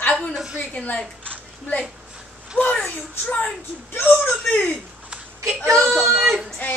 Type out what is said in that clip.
I'm gonna freaking like, what are you trying to do to me? Get Oh, come on.